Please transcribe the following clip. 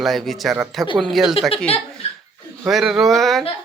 बिचारा थकून गेलता की. होय रे रोहन.